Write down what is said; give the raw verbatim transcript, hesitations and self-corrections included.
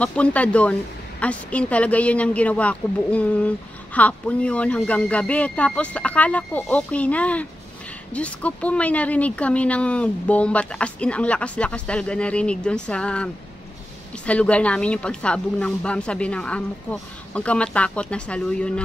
Mapunta doon. As in talaga yun ang ginawa ko buong hapon yun hanggang gabi. Tapos akala ko okay na. Diyos ko po, may narinig kami ng bomba. As in, ang lakas-lakas talaga narinig doon sa sa lugar namin yung pagsabog ng bomb. Sabi ng amo ko, huwag ka matakot, na saluyo na.